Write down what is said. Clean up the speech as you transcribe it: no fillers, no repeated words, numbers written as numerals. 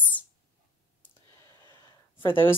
For those